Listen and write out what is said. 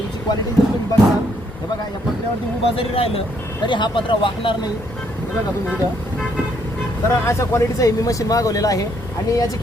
याची क्वालिटी जर तुम्ही बघा, हे बघा, या पत्र्यावरती उभा जरी राहिलं तरी हा पत्रा वाकणार नाही. हे बघा तुम्ही इथं. तर अशा क्वालिटीचं हे मी मशीन मागवलेलं आहे आणि याची.